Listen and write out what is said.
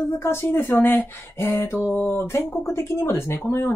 難しいですよね。全国的にもですね、このよう